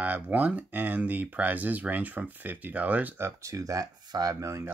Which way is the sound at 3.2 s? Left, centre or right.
Right.